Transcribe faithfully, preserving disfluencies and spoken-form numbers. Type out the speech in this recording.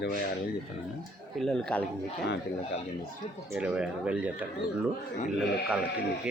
ఇరవై ఆరు వేలు చెప్తున్నాను. పిల్లలు కాళ్ళ కిందికి? ఆ, పిల్లల కాళ్ళ కింద. ఇరవై ఆరు వేలు జత గుడ్లు, పిల్లలు కాళ్ళ కిందికి.